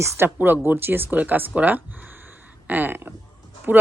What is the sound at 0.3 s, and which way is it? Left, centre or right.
Speech, right.